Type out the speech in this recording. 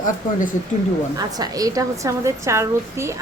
8 point আছে, 21। আচ্ছা, এটা হচ্ছে আমাদের 4 রত্তি।